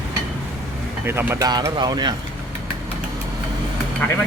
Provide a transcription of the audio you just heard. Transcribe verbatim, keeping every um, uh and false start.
ไม่ธรรมดาแล้วเราเนี่ย ขายมา